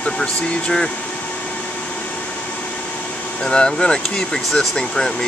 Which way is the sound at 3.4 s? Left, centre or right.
Centre.